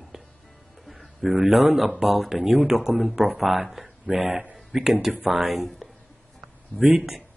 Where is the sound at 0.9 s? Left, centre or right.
Centre.